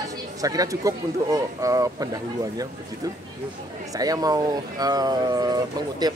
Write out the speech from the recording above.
Saya kira cukup untuk pendahuluannya begitu. Saya mau mengutip.